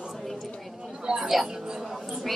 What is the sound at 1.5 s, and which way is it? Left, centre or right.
Speech, centre.